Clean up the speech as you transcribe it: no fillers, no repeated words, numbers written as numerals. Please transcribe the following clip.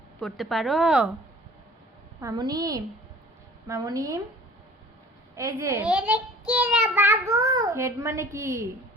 পড়তে পারো মামুনি? মামুনি, এই যে। বাবু। হেড মানে কি?